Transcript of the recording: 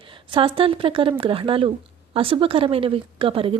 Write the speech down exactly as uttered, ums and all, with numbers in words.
శాస్త్రాల ప్రకారం గ్రహణాలు అశుభకరమైనవిగా పరిగణించ.